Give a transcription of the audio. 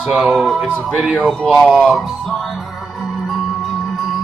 So it's a video blog.